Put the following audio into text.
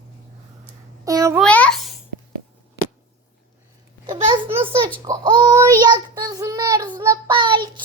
Раз. Тебе з носочку. Ой, як ти змерзла пальчик.